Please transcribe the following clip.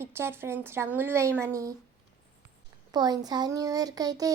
ఇచ్చారు ఫ్రెండ్స్ రంగులు వేయమని. పోయినసారి న్యూ ఇయర్కి అయితే.